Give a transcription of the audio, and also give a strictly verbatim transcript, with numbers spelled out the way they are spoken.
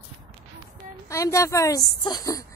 I'm the first.